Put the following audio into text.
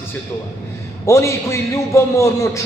Svjetova. Oni koji ljubomorno